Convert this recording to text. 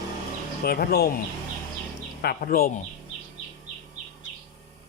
เปิดพัดลม ปรับพัดลม